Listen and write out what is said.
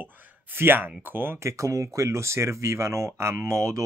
fianco che comunque lo servivano a modo.